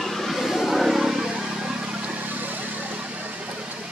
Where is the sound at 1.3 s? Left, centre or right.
Right.